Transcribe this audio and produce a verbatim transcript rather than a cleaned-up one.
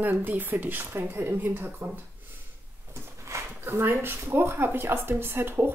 Die für die Sprenkel im Hintergrund. Meinen Spruch habe ich aus dem Set Hoch.